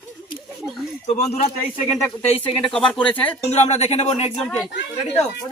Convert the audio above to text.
তো বন্ধুরা, 23 সেকেন্ডে কভার করেছে। বন্ধুরা, আমরা দেখে নেবো নেক্সট জনকে। রেডি তো?